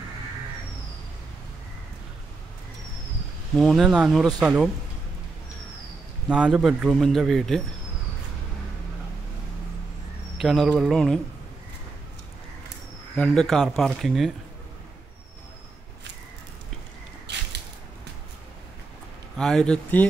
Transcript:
3,400 സ്ഥലവും 4 ബെഡ്റൂമിന്റെ വീട്, കിണർ വെള്ളമാണ്, 2 കാർ പാർക്കിങ്, ആയിരത്തി